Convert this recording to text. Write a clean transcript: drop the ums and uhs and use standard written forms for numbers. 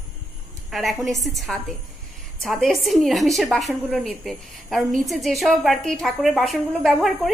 আর এখন এসেছি ছাদে, ছাদে এসেছি নিরামিষের বাসনগুলো নিতে, কারণ নিচে যেসব আর কি ঠাকুরের বাসনগুলো ব্যবহার করি।